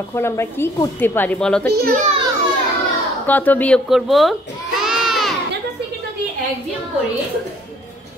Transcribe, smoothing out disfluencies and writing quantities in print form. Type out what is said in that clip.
এখন আমরা কি করতে পারি বলো তো? কি কত বিয়োগ করব? 1000 থেকে যদি 1 বিয়োগ করি।